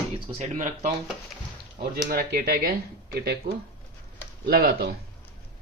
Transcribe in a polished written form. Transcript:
इसको साइड में रखता हूँ और जो मेरा के टैग है, के टैग को लगाता हूँ।